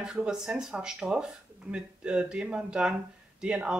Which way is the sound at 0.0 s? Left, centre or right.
Centre.